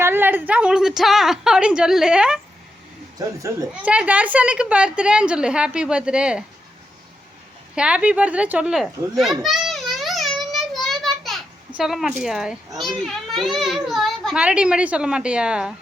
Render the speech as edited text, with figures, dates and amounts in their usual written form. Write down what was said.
கல் எடுத்துட்டான் விழுந்துட்டான் அப்படின்னு சொல்லு. சொல்லு சொல்லு. சரி, தர்சனுக்கு பர்த்டேன்னு சொல்லு. Happy birthday, happy birthday சொல்லு. சொல்லு. சொல்ல மாட்டியா? அப்படி சொல்லு. மறுபடியும் மறுபடியும் சொல்ல மாட்டியா?